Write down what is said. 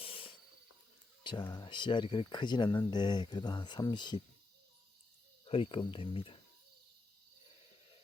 자, 씨알이 그렇게 크진 않는데 그래도 한 30 허리급 됩니다.